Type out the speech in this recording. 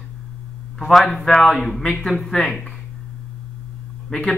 Provide value. Make them think. Make it